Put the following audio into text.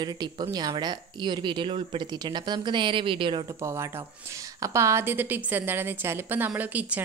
ഒരു ടിപ്പും ഞാൻ അവിടെ ഈ ഒരു വീഡിയോയിൽ ഉൾപ്പെടുത്തിയിട്ടുണ്ട്. അപ്പോൾ നമുക്ക് നേരെ വീഡിയോയിലോട്ട് പോവാം കേട്ടോ. അപ്പോൾ ആദ്യത്തെ ടിപ്സ് എന്താണെന്ന് വെച്ചാൽ, ഇപ്പോൾ നമ്മൾ കിച്ചൺ